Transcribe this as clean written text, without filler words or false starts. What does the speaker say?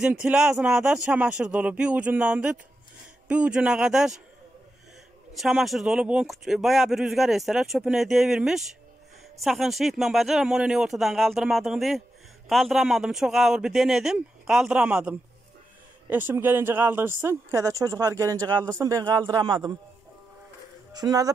Bizim til ağzına kadar çamaşır dolu. Bir ucundan tut bir ucuna kadar çamaşır dolu. Bugün bayağı bir rüzgar eseler çöpüne devirmiş. Sakın şey etmem bacım, onu niye ortadan kaldırmadın diye. Kaldıramadım. Çok ağır bir denedim. Kaldıramadım. Eşim gelince kaldırsın ya da çocuklar gelince kaldırsın. Ben kaldıramadım. Şunlar da.